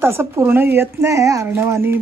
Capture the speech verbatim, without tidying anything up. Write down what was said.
तसं पूर्ण येत नाही अर्णव आणि.